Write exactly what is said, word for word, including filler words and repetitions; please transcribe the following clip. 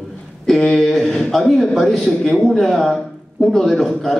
Eh, a mí me parece que una, uno de los carriles